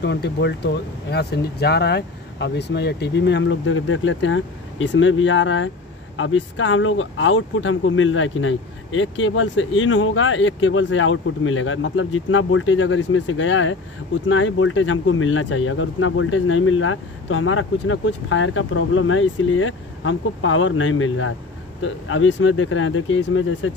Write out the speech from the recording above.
20 volt तो यहाँ से जा रहा है। अब इसमें ये टीवी में हम लोग देख लेते हैं, इसमें भी आ रहा है। अब इसका हम लोग आउटपुट हमको मिल रहा है कि नहीं, एक केबल से इन होगा, एक केबल से आउटपुट मिलेगा। मतलब जितना वोल्टेज अगर इसमें से गया है उतना ही वोल्टेज हमको मिलना चाहिए। अगर उतना वोल्टेज नहीं मिल रहा है तो हमारा कुछ ना कुछ फायर का प्रॉब्लम है, इसलिए हमको पावर नहीं मिल रहा है। तो अभी इसमें देख रहे हैं, देखिए इसमें जैसे।